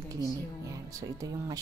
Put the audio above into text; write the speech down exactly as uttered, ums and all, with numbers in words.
Clinic. Yan. So, ito yung.